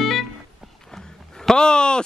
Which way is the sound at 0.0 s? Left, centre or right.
Centre.